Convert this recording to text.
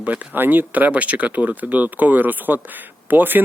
Робити. А ні, треба щекатурити. Додатковий розход по.